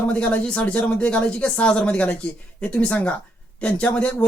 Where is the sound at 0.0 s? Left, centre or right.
Left.